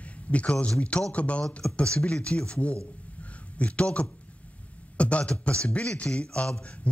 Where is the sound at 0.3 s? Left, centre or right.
Left.